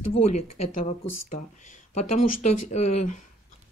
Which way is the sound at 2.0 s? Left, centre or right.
Left.